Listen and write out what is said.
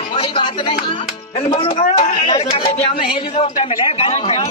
कोई बात नहीं। फिल्मानो का है। लड़का के ब्याह में हेलीकॉप्टर मिले।